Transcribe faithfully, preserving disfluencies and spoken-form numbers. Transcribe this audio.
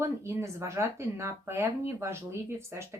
І не зважати на певні важливі все ж таки.